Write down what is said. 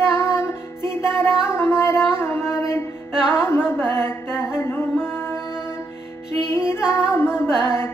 Rama Sita Rama Ramaven Rama Bhakta Hanuman Shri Rama Bhakta.